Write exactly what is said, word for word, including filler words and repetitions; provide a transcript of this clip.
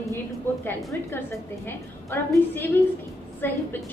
ये लुक को कैलकुलेट कर सकते हैं और अपनी सेविंग्स की सही पिक्चर।